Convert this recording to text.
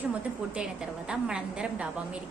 మొత్తం పూర్తి అయిన తర్వాత మనందరం డాబా మీదకి.